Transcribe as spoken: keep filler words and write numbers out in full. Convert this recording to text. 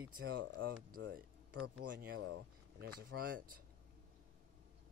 Detail of the purple and yellow. And there's the front.